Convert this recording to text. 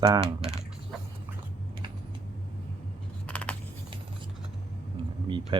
สร้างนะครับ มี